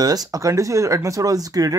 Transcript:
Thus, a conducive atmosphere was created.